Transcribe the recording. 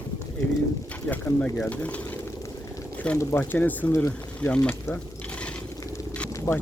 Evinin yakınına geldim. Şu anda bahçenin sınırı yanmakta.